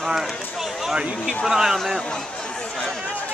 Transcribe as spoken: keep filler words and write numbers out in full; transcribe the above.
All right. All right, you keep an eye on that one.